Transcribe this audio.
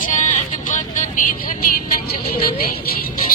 চাঁদ বদনি ধ্বনি নাচ হতো দেখি।